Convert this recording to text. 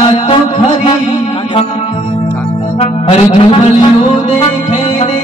तो खरी अरे दुबलियो देखे।